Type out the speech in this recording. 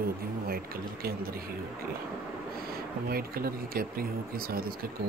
होगी वो white colour के अंदर ही होगी। वाइट कलर की कैपरी होगी, साथ इसका।